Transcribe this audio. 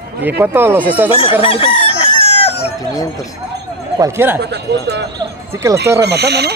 ¿Y en cuánto los estás dando, carnalito? A 500. Cualquiera. Sí que lo estoy rematando, ¿no?